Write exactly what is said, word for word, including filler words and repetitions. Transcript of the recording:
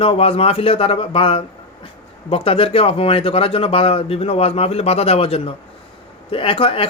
ওয়াজ মাহফিলে তারা বা বক্তাদেরকে অপমানিত করার জন্য বা বিভিন্ন ওয়াজ মাহফিলে বাধা দেওয়ার জন্য। তো এখন।